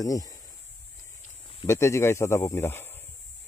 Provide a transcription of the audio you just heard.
멧돼지가 있었나 봅니다.